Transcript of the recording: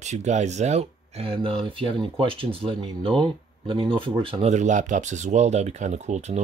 You guys out, and if you have any questions, let me know. Let me know if it works on other laptops as well. That'd be kind of cool to know.